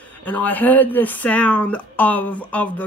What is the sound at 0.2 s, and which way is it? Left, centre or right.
Speech, centre.